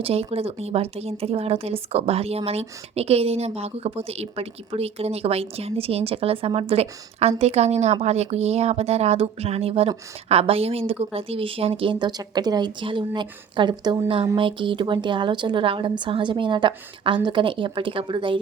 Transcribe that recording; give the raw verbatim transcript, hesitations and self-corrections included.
చేయకూడదు. నీ భర్త ఎంతటి వాడో తెలుసుకో భార్యామణి. నీకు ఏదైనా బాగోకపోతే ఇప్పటికిప్పుడు ఇక్కడ నీకు వైద్యాన్ని చేయించగల సమర్థుడే. అంతేకాని నా భార్యకు ఏ ఆపద రాదు, రానివ్వను. ఆ భయం ఎందుకు? ప్రతి విషయానికి ఎంతో చక్కటి వైద్యాలు ఉన్నాయి. కడుపుతో ఉన్న అమ్మాయికి ఇటువంటి ఆలోచనలు రావడం సహజమేనట. అందుకనే ఎప్పటికప్పుడు ధైర్యం.